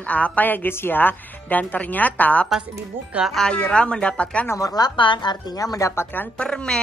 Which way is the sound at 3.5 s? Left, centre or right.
Centre.